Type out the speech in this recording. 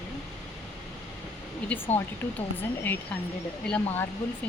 ఇది 42,800. ఇలా మార్బుల్.